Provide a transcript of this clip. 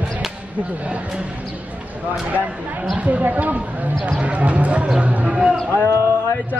Ayo, ayo.